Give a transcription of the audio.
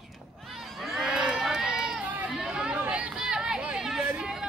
Right, you ready?